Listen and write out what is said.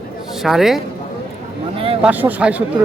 সাড়ে 560 70।